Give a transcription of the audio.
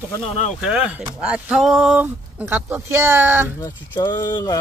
Cái nó nè, ok. À thôi, gặp tôi thia. Nó chỉ chơi.